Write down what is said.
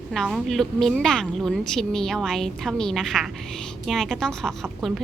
น้องมิ้นด่างลุ้นชิ้นนี้เอาไว้เท่านี้นะคะ ยังไงก็ต้องขอขอบคุณ